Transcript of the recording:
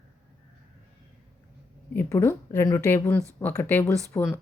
ఇప్పుడు 1 table spoon.